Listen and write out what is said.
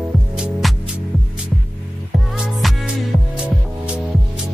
(no speech)